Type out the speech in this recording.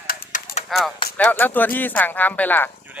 อ้าวแล้วตัวที่สั่งทำไปล่ะ อยู่ใน